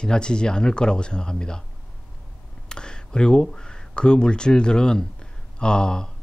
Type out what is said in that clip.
지나치지 않을 거라고 생각합니다. 그리고 그 물질들은